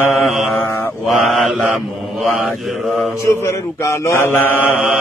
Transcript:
Wala muwajiro. Chauffeur du k'a lɔ. Ala.